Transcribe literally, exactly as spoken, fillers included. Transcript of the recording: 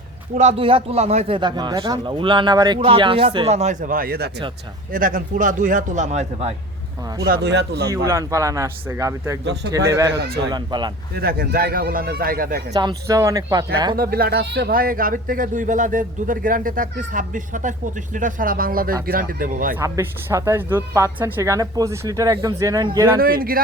পুরা দুই হাত উলান হয়েছে, দেখেন দেখেন। মাশাআল্লাহ, উলান আবার কি পুরা দুই হাত আসছে। উলান হয়েছে ভাই, এ দেখেন। আচ্ছা আচ্ছা, এ দেখেন পুরা দুই হাত উলান হয়েছে ভাই, পুরা দুই হাত উলান ভাই। কি উলান পালান আসছে, গাভী তো একদম ঠেলে দর্শক ভাইরা দেখেন বের হচ্ছে ভাই। উলান পালান। এ দেখেন জায়গা উলানের জায়গা দেখেন। চামচটাও অনেক পাতলা। এখনো বিলাট আসছে ভাই, এই গাভীর থেকে দুই বেলা দে- দুধের গ্যারান্টি থাকবে ছাব্বিশ সাতাশ পঁচিশ লিটার সারা বাংলাদেশ আচ্ছা। গ্যারান্টি দেবো ভাই। ছাব্বিশ সাতাশ দুধ পাচ্ছেন, সেখানে পঁচিশ লিটার একদম genuine guarantee. Genuine.